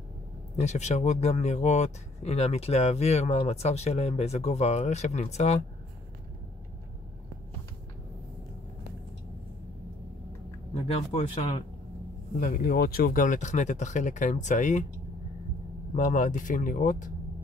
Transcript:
יש אפשרות גם לראות, הנה המתלי האוויר, מה המצב שלהם, באיזה גובה הרכב נמצא. וגם פה אפשר לראות שוב, גם לתכנת את החלק האמצעי, מה מעדיפים לראות.